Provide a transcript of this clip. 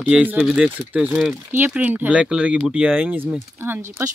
ये इस पे भी देख सकते हो, इसमें ये प्रिंट है, ब्लैक कलर की बुटियां आएंगी इसमें। हाँ जी।